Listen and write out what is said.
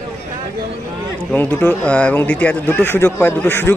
এবং দ্বিতীয়ার্ধে দুটো সুযোগ পায়, দুটো সুযোগ।